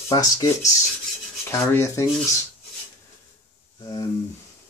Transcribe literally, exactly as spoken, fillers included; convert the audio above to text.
Baskets, carrier things. Um,